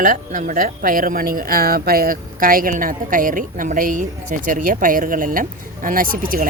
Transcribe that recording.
നമ്മുടെ പയറുമണി കായ്കളിനകത്ത് കയറി നമ്മുടെ ഈ ചെറിയ പയറുകളെല്ലാം നശിപ്പിച്ച് കളയും.